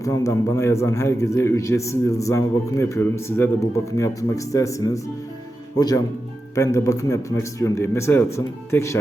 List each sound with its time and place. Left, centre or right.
0.0 s a man's voice: centre